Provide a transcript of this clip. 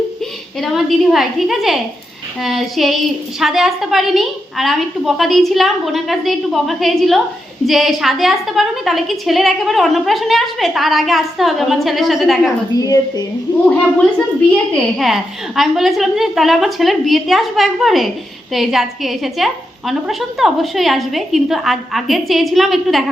এটা আমার দিদি ভাই, ঠিক আছে? সেই স্বাদে আসতে পারিনি, আর আমি একটু বকা দিয়েছিলাম, বোনের কাছ দিয়ে একটু বকা খেয়েছিল যে স্বাদে আসতে পারোনি, তাহলে কি ছেলের একেবারে অন্নপ্রাশনে আসবে? তার আগে আসতে হবে আমার ছেলের সাথে দেখা করতে। বিয়েতে। ও হ্যাঁ, বলেছিলাম বিয়েতে। হ্যাঁ, আমি বলেছিলাম যে তাহলে আমার ছেলের বিয়েতে আসবো একবারে। তো এই যে আজকে এসেছে, অন্নপ্রাশন তো অবশ্যই আসবে, কিন্তু আগে চেয়েছিলাম একটু দেখা।